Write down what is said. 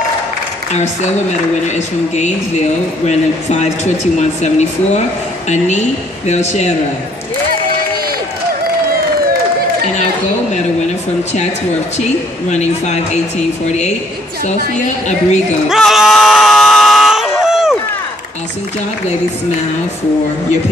Our silver medal winner is from Gainesville, running 5:21.74, Ani Velshera. And our gold medal winner from Chatsworth Chief, running 5:18.48, Sophia Abrigo. Bravo! Awesome job, ladies. Smile for your